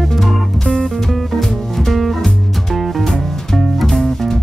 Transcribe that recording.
(no speech)